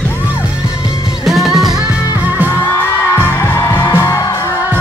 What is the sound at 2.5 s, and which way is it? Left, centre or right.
Music, left.